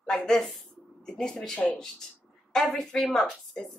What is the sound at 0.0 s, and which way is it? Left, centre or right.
A woman's voice, centre.